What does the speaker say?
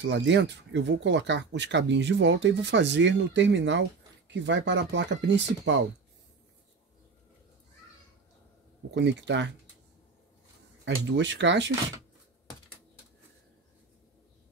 Lá dentro, eu vou colocar os cabinhos de volta e vou fazer no terminal que vai para a placa principal. Vou conectar as duas caixas.